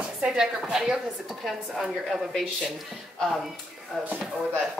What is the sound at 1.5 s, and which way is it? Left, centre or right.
Speech, centre.